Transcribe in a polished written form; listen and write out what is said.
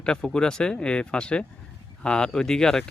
একটা পুকুর আছে এ পাশে, আর ওইদিকে আরেকটা।